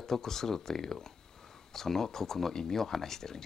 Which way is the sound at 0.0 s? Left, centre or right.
Centre.